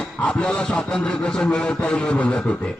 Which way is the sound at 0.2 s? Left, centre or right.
Left.